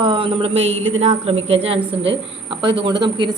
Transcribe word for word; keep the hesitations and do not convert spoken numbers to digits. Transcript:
നമ്മുടെ മെയിൽ ഇതിനെ ആക്രമിക്കാൻ ചാൻസ് ഉണ്ട്. അപ്പോൾ ഇതുകൊണ്ട് നമുക്കിതിനെ.